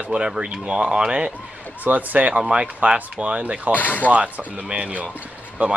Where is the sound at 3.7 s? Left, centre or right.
Left.